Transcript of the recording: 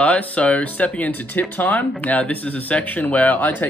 Guys, so stepping into tip time. Now this is a section where I take